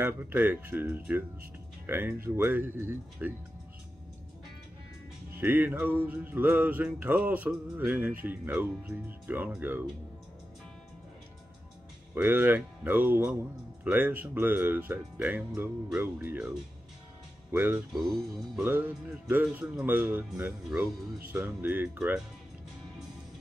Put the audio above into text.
For Texas just to change the way he feels. She knows his love's in Tulsa, and she knows he's gonna go. Well, there ain't no woman, flesh and blood, is that damned old rodeo. Well, it's bulls and blood and it's dust in the mud and that rover Sunday crowd.